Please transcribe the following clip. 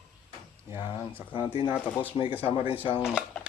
Yan, saksak natin na. Tapos may kasama rin siyang